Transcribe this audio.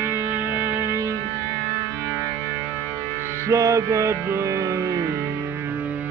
Sagar.